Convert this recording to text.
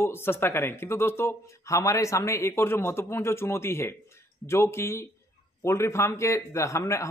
सस्ता करें। किंतु दोस्तों हमारे सामने एक और जो महत्वपूर्ण जो चुनौती है, जो कि पोल्ट्री फार्म के